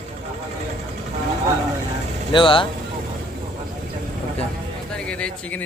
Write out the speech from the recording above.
లేవా? ఓకే. మొత్తానికి అయితే చికెన్.